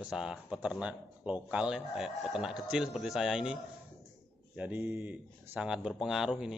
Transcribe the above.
Usaha peternak lokal ya, kayak peternak kecil seperti saya ini. Jadi sangat berpengaruh ini.